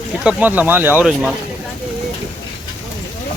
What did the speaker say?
पिकअपमधला माल आहे, ॲव्हरेज माल.